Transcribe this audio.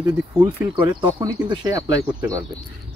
যদি ফুলফিল করে তখনই কিন্তু সে অ্যাপ্লাই করতে পারবে।